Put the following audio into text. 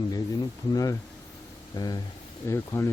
내지는 분할에 관해.